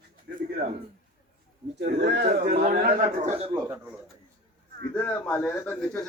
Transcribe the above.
ഇത് ഇടുക്കി ഡാം. ഇത് മലയെ ബന്ധിച്ച് വെച്ചിട്ടുള്ളൂ. ഇത് മലയെ ബന്ധിച്ച്.